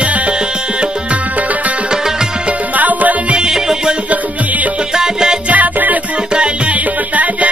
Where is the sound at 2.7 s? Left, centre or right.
Right.